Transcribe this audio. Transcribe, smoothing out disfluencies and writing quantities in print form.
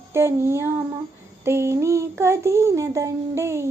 नियम तेने कधी न दंडे.